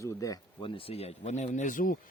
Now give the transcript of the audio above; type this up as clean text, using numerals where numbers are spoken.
Де вони сидять? Вони внизу.